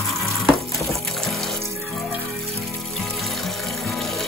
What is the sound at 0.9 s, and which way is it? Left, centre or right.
Music, centre.